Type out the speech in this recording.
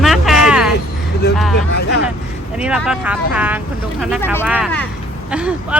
มากค่ะ อันนี้เราก็ถามทางคุณลุงเขานะคะว่า